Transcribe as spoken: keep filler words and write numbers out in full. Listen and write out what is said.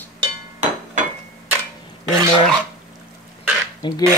In there and get.